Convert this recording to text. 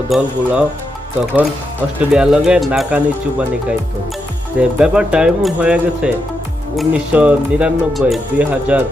দলগুলো তখন অস্ট্রেলিয়ার লগে নাকানি চুবানি খাইতো। যে ব্যাপারটা এমন হয়ে গেছে 1999 2000।